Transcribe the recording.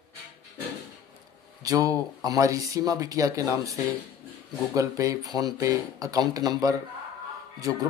जो हमारी सीमा बिटिया के नाम से गूगल पे, फ़ोन पे अकाउंट नंबर जो ग्रुप।